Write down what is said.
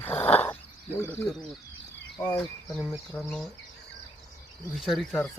आणि मित्रांनो, विषारी चारचा.